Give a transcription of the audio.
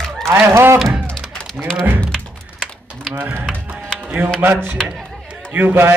I hope you much you buy.